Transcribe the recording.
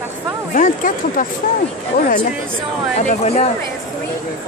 Parfums, oui. 24 parfums. Oh là là. Ah bah voilà.